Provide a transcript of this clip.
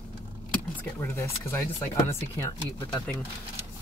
Let's get rid of this because I just like honestly can't eat with that thing.